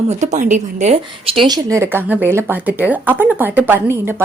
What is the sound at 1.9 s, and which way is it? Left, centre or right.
Speech, right.